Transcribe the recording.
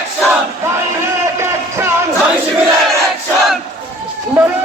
Direct action.